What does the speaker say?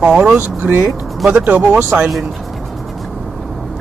Power was great, but the turbo was silent.